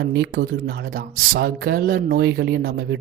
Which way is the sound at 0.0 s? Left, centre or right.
Right.